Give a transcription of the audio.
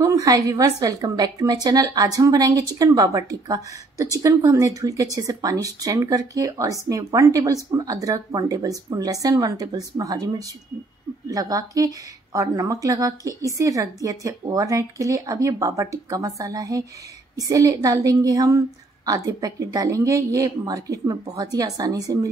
Hi viewers, welcome back to my channel। आज हम बनाएंगे चिकन बाबा टिक्का। तो चिकन को हमने धुल के अच्छे से पानी स्ट्रेन करके और इसमें 1 टेबलस्पून अदरक, 1 टेबलस्पून लहसुन, 1 टेबलस्पून हरी मिर्च लगा के और नमक लगा के इसे रख दिए थे ओवरनाइट के लिए। अब ये बाबा टिक्का मसाला है, इसे ले डाल देंगे हम, आधे पैकेट डालेंगे। ये मार्केट में बहुत ही आसानी से मिल।